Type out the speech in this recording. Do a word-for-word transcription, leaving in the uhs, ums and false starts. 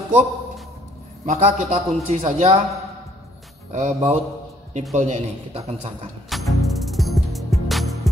Cukup, maka kita kunci saja e, baut nipelnya ini, kita kencangkan.